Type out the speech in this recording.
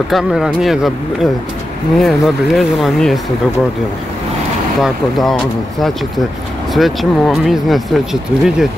Kamera nije zabilježila, nije se dogodilo. Tako da ono, sad ćete, sve ćemo vam iznesti, sve ćete vidjeti.